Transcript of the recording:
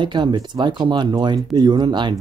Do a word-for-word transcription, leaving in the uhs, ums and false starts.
Mit zwei Komma neun Millionen Einwohnern.